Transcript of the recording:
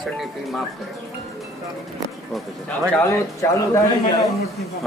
Fee માફ કરે. ચાલુ ચાલુ થાય.